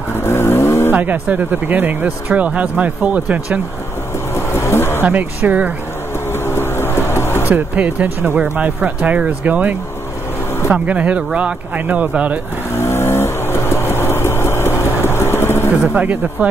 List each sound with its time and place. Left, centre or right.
0.2 s vehicle: left
0.9 s speech: right
4.4 s vehicle: left
5.0 s speech: right
6.4 s vehicle: left
7.4 s speech: right
12.7 s vehicle: left
15.8 s speech: centre